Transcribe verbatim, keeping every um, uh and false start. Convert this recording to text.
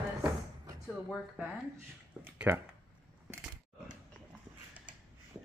This to the workbench. Okay.